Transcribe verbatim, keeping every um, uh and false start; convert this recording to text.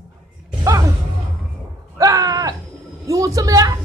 Ah! Ah! You want some of that?